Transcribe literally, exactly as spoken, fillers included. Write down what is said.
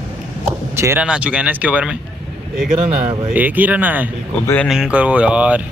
छह रन आ चुके हैं ना इसके ओवर में। एक रन आया भाई। एक ही रन आया? अबे नहीं करो यार।